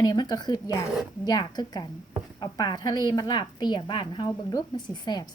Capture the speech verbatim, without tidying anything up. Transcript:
อันนี้มันก็คือยากยากคือกัน เอาปลาทะเลมาลาบเตี้ยบ้านเฮาเบิ่งดูมันสิแซ่บ。